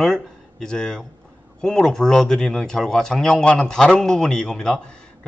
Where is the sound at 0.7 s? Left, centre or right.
Centre.